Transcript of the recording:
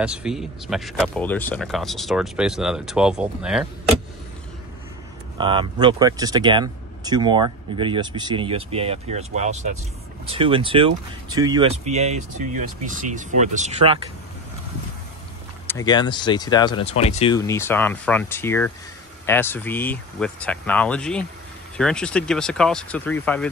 SV, some extra cup holders, center console storage space, another 12 volt in there. Real quick, just again, two more. We've got a USB-C and a USB-A up here as well. So that's 2 and 2, two USB-A's, two USB-C's for this truck. Again, this is a 2022 Nissan Frontier SV with technology. If you're interested, give us a call, 603-580.